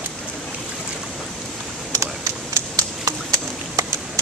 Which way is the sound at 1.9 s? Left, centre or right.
Right.